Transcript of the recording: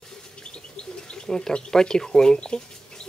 Вот так, потихоньку.